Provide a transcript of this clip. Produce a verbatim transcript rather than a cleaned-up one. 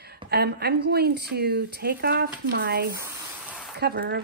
Um, I'm going to take off my cover.